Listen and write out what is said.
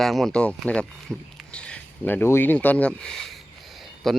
างม่อนตองนะครับ มาดูอีกหนึ่งต้นครับ ต้น